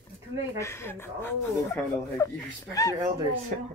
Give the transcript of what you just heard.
두 명이 같이 하니까 어우. They're kind of like, "You respect your elders."